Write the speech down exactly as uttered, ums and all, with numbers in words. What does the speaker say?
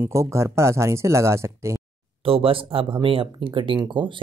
को घर पर आसानी से लगा सकते हैं। तो बस अब हमें अपनी कटिंग को।